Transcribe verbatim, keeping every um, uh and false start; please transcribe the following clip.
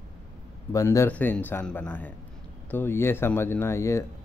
बंदर से इंसान बना है। तो ये समझना, ये।